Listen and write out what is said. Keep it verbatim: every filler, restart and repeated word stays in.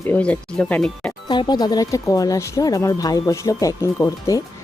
হয়ে যাচ্ছিলো খানিকটা। তারপর দাদার একটা কল আসলো আর আমার ভাই বসলো প্যাকিং করতে।